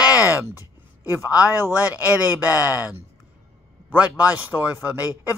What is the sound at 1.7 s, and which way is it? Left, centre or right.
Speech, left.